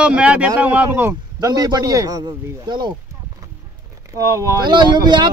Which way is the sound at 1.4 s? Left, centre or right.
Right.